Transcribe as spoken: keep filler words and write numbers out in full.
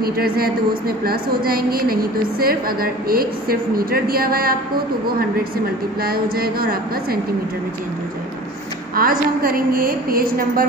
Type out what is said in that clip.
Metres हैं तो वो उसमें प्लस हो जाएंगे, नहीं तो सिर्फ अगर एक सिर्फ मीटर दिया हुआ है आपको तो वो हंड्रेड से मल्टीप्लाई हो जाएगा और आपका सेंटीमीटर में चेंज हो जाएगा। आज हम करेंगे पेज नंबर।